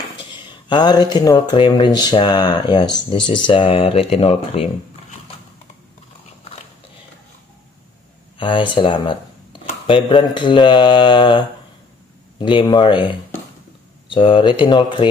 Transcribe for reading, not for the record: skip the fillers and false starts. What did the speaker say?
Ah, retinol cream rin siya. Yes, this is a retinol cream. Ay, salamat. Vibrant Glimmer eh. So, retinol cream.